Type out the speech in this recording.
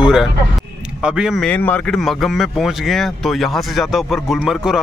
दूर है। अभी हम मेन मार्केट मगम में पहुंच गए हैं, तो यहाँ से जाता ऊपर गुलमर्ग को।